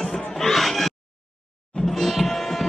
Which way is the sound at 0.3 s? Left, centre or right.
Centre.